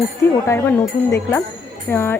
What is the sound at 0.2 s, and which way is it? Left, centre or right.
Speech, centre.